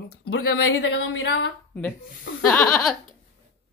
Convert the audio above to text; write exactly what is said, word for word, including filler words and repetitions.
Porque me dijiste que no miraba. Ve.